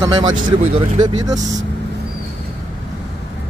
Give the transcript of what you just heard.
Também uma distribuidora de bebidas.